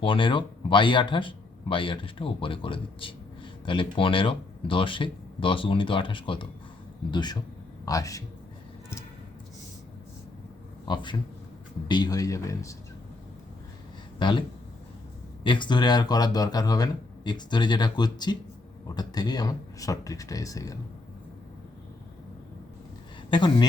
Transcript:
15 by 28, by 28টা উপরে করে দিচ্ছি। তাহলে 15 10-এ 10 গুণিত 28 কত? 280। অপশন ডি হয়ে যাবে অ্যান্সার। তাহলে এক্স ধরে আর করার দরকার হবে না, এক্স ধরে যেটা করছি ওটার থেকেই আমার শর্ট ট্রিক্সটা এসে গেল। দেখো।